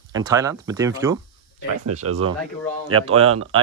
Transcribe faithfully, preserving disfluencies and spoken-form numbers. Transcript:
In Thailand mit dem View? Ich weiß nicht, also ihr habt euren